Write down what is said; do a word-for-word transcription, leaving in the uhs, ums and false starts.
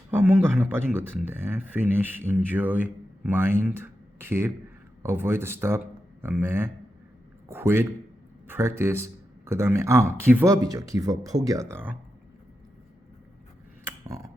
아, 뭔가 하나 빠진 것 같은데. Finish, enjoy, mind, keep, avoid, stop, 그다음에 quit, practice, 그다음에 아, give up이죠. give up, 포기하다. 어.